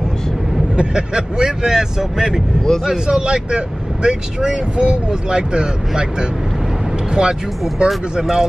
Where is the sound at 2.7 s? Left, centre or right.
Centre.